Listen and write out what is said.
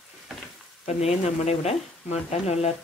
അപ്പം നമ്മുടെ ഇവിടെ മട്ടൻ.